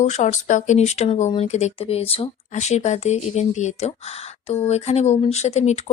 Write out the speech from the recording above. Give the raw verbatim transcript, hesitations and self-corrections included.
Shorts ব্লগে নিশ্চয়ই আমার বৌমনিকে দেখতে পেয়েছো, আশীর্বাদে, ইভেন বিয়েতেও। তো এখানে বৌমনির সাথে মিট।